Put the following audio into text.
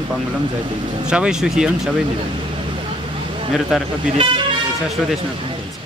पङ्गुलम जय देवी। सबै सुखी हुन्, सबै निरोगी। मेरो तर्फ विदेशमा पनि त्यही छ, स्वदेशमा पनि त्यही छ।